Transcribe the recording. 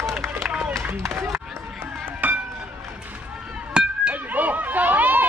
There you go.